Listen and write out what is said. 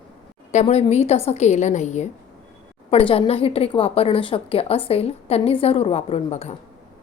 त्यामुळे मी तसं केलं नाही आहे. पण ज्यांना ही ट्रिक वापरणं शक्य असेल त्यांनी जरूर वापरून बघा.